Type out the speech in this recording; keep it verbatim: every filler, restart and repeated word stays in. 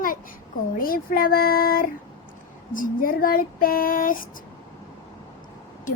Cauliflower, ginger garlic paste.